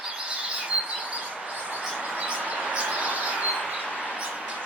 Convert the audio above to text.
(no speech)